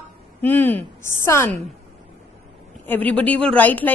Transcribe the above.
N, sun. Everybody will write like.